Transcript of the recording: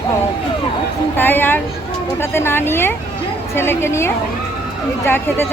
তাই আর ওটাতে না নিয়ে ছেলেকে নিয়ে যা খেতে।